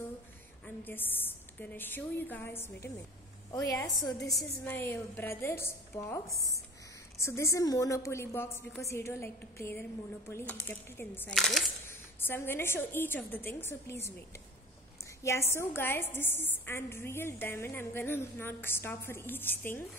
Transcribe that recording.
I'm just gonna show you guys. Wait a minute. Oh yeah, so this is my brother's box. So this is a Monopoly box because he don't like to play the Monopoly. He kept it inside this. So I'm gonna show each of the things, so please wait. Yeah, so guys, this is a real diamond. I'm gonna not stop for each thing.